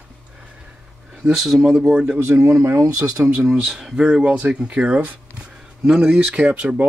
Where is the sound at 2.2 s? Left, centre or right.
Right.